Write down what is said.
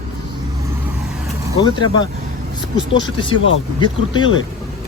Коли треба спустошити сівалку, відкрутили.